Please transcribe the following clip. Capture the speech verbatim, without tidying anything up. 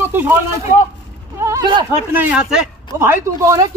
तू छोड़ना इसको, चल हटना यहाँ से। ओ भाई तू कौन है?